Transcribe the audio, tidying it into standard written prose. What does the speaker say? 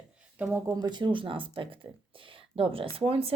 To mogą być różne aspekty. Dobrze, Słońce.